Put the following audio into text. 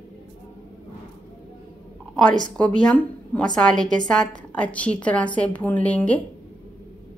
और इसको भी हम मसाले के साथ अच्छी तरह से भून लेंगे।